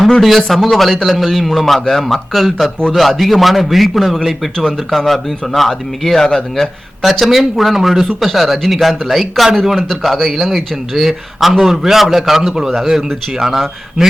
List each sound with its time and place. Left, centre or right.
0.2 s a man's voice: centre
6.1 s speech: centre
7.0 s a man's voice: centre